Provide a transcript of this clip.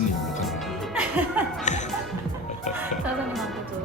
사장님한테도.